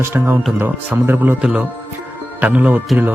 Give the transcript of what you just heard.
కష్టంగా ఉంటుందో, సముద్రపు లోతుల్లో టన్నుల ఒత్తిడిలో.